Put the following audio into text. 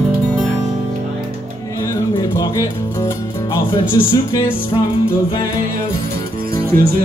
In my pocket, I'll fetch a suitcase from the van, 'cause.